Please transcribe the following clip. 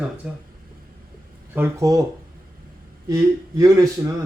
나왔죠. 결코 이 이은혜 씨는.